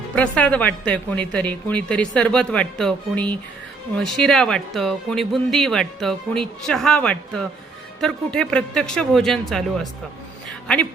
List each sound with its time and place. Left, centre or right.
0.2 s speech: centre